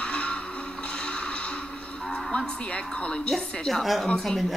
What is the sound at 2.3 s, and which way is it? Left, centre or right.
A woman's voice, left.